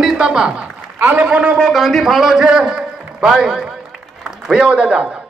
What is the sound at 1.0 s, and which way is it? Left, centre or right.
Speech, right.